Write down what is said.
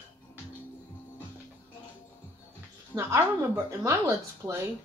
Now, I remember in my Let's Play,